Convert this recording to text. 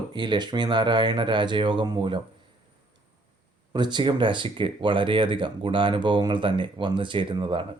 ഈ ലക്ഷ്മി നാരായണ രാജയോഗം മൂലം വൃശ്ചികം രാശിക്ക് വളരെയധികം ഗുണാനുഭവങ്ങൾ തന്നെ വന്നു ചേരുന്നതാണ്.